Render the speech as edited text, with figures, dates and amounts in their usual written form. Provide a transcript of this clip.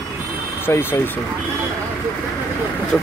सही सही सही।